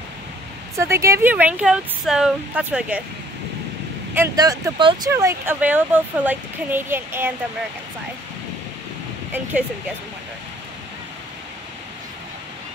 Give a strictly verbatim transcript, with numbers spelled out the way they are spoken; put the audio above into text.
So they give you raincoats, so that's really good. And the, the boats are like available for like the Canadian and the American side, in case if you guys were wondering.